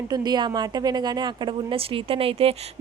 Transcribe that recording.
అంటుంది. ఆ మాట వినగానే అక్కడ ఉన్న శ్రీతనైతే.